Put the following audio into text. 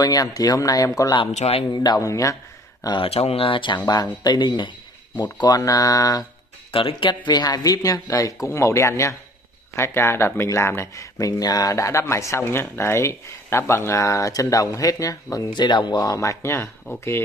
Anh em, thì hôm nay em có làm cho anh Đồng nhá, ở trong Trảng Bàng Tây Ninh này, một con Cricket V2 VIP nhá. Đây cũng màu đen nhá. Khách đặt mình làm này, mình đã đắp mạch xong nhá. Đấy, đắp bằng chân đồng hết nhá, bằng dây đồng vào mạch nhá. Ok.